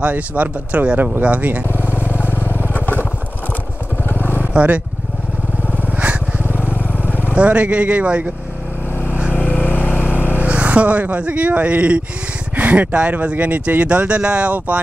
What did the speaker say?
इस बार पत्थर वगैरह काफ़ी हैं। अरे अरे गई गई बाइक, ओए फंस गई भाई, टायर फंस गया नीचे। ये दलदल है, वो पानी।